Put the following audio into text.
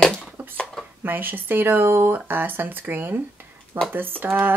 Oops, my Shiseido sunscreen. Love this stuff.